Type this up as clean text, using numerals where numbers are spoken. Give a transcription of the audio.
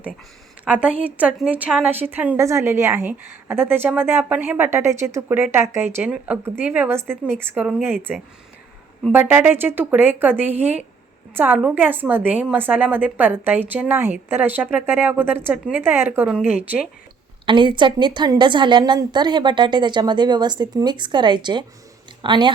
आता ही चटणी छान अशी थंड झालेली आहे. आता त्याच्यामध्ये आपण हे बटाट्याचे तुकडे टाकायचे आणि अगदी व्यवस्थित मिक्स करून घ्यायचे. बटाट्याचे तुकडे कधीही चालू गॅसमध्ये मसाल्यामध्ये परतायचे नाहीत. तर अशा प्रकारे अगोदर चटणी तयार करून घ्यायची आणि चटणी थंड झाल्यानंतर हे बटाटे त्याच्यामध्ये व्यवस्थित मिक्स करायचे आणि.